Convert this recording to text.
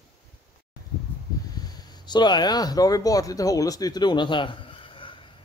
Sådär ja, då har vi borrat lite hål och styrt och donat här.